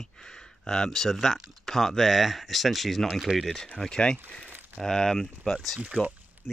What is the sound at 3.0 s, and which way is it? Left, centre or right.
Speech, centre.